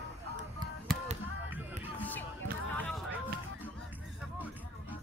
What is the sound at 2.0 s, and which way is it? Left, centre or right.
Music, centre.